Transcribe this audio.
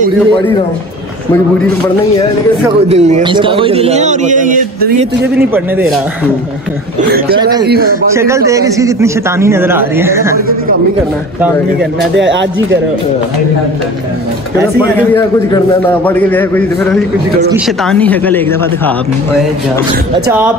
मजबूरी पढ़ ही रहा हूँ, मजबूरी में पढ़ना ही है, लेकिन इसका कोई दिल नहीं है। इसका कोई दिल नहीं है और ये तुझे भी नहीं पढ़ने दे रहा। शक्ल देख इसकी कितनी शैतानी नजर आ रही है। काम नहीं करना है, काम नहीं करना है, आज ही करो। पढ़ के भी कुछ करना ना, पढ़ के भी कुछ, फिर वही कुछ करो। इसकी शैतानी शक्ल एक दफा दिखा आपने। अच्छा आप।